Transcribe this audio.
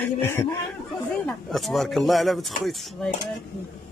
تبارك الله على بنت خويتي. الله يبارك فيك.